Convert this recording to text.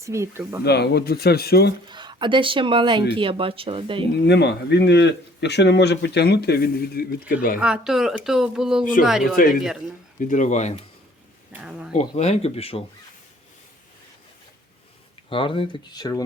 Цвіту багато. Да, от це все. А де ще маленький Цвіт. я бачила, де я? Нема. Він, якщо не може потягнути, він відкидає. А, то було Лунаріо, Всьо, оце навірно. Відриваємо. Давай. О, легенько пішов. Гарний такий червоний.